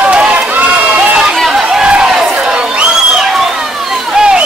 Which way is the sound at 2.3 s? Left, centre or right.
Centre.